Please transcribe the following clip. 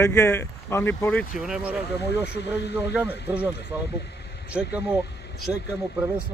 A ni policiju, nema razloga. Čekamo još određene organe, državne, hvala Bogu. Čekamo prvenstveno.